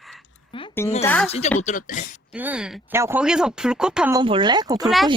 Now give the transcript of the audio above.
진짜? 응, 진짜 못 들었대. 응. 야, 거기서 불꽃 한번 볼래? 그 그래. 불꽃이.